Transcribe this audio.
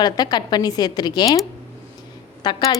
பழத்தை கட் பண்ணி சேர்த்துருக்கேன். தக்காளி.